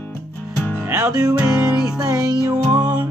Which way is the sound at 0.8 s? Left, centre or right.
Right.